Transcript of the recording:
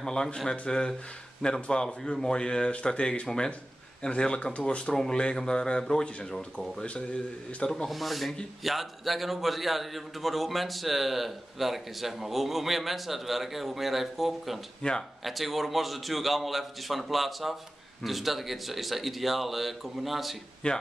Maar langs met net om 12 uur, een mooi strategisch moment. En het hele kantoor stroomde leeg om daar broodjes en zo te kopen. Is dat ook nog een markt, denk je? Ja, daar kan ook wat, ja, er moeten ook mensen werken, zeg maar. Hoe meer mensen het werken, hoe meer je verkopen kunt. Ja. En tegenwoordig moeten ze natuurlijk allemaal eventjes van de plaats af. Dus dat is de ideale combinatie. Ja.